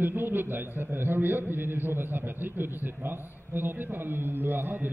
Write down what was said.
Nom de là, il s'appelle Hurry Up, il est né le jour de Saint-Patrick, le 17 mars, présenté par le haras de